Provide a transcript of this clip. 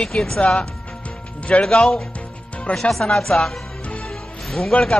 पालिकेचा जळगाव प्रशासनाचा भोंगळ.